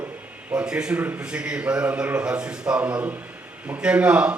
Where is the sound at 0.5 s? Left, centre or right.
Centre.